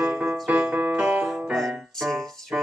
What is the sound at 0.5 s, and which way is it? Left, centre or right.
Music, centre.